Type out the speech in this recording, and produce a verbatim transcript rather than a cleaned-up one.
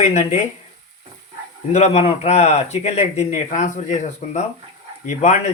పోయిందండి. ఇందులో మనం ట్రా చికెన్ లేక దీన్ని ట్రాన్స్ఫర్ చేసేసుకుందాం. ఈ బాండిల్.